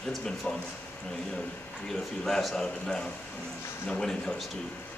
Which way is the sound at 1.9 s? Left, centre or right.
Centre.